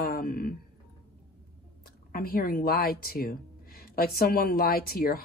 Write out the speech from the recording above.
I'm hearing lied to. Like someone lied to your